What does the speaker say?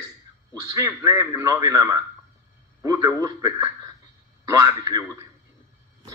U svim dnevnim novinama bude uspeh mladih ljudi.